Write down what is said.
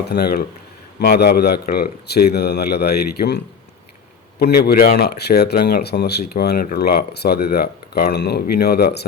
പ്രാർത്ഥനകൾ മാതാപിതാക്കൾ ചെയ്യുന്നത് നല്ലതായിരിക്കും. പുണ്യപുരാണ ക്ഷേത്രങ്ങൾ സന്ദർശിക്കുവാനായിട്ടുള്ള സാധ്യത കാണുന്നു. വിനോദ.